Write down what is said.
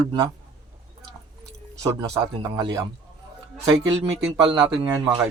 Na. Solve na sa ating tanghalian. Cycle meeting pala natin ngayon, mga kaibigan.